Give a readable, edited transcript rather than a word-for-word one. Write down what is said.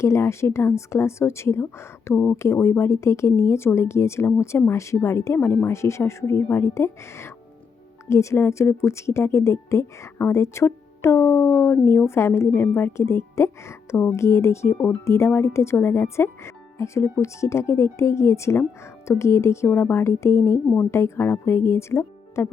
বিকেলে আসি ডান্স ক্লাসও ছিল, তো ওকে ওই বাড়ি থেকে নিয়ে চলে গিয়েছিলাম হচ্ছে মাসি বাড়িতে, মানে মাসি শাশুড়ির বাড়িতে গিয়েছিলাম অ্যাকচুয়ালি পুচকিটাকে দেখতে, আমাদের ছোট্ট নিউ ফ্যামিলি মেম্বারকে দেখতে। তো গিয়ে দেখি ওর দিদা বাড়িতে চলে গেছে। অ্যাকচুয়ালি পুচকিটাকে দেখতেই গিয়েছিলাম, তো গিয়ে দেখি ওরা বাড়িতেই নেই, মনটাই খারাপ হয়ে গিয়েছিলো। তারপর।